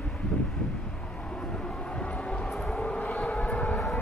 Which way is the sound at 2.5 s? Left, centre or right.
Centre.